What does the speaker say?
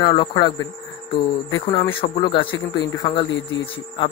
লক্ষ্য রাখবেন। তো দেখুন, আমি সবগুলো গাছে কিন্তু অ্যান্টিফাঙ্গাল দিয়ে দিয়েছি।